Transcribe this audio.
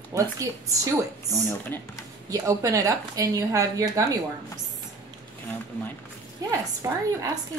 Let's get to it. You want to open it? You open it up and you have your gummy worms. Can I open mine? Yes. Why are you asking?